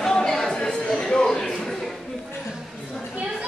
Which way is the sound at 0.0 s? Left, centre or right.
Centre.